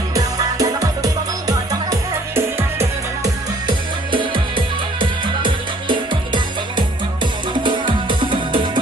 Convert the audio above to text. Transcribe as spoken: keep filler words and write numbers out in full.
(no speech)